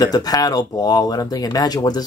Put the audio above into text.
The paddle ball, and I'm thinking, imagine what this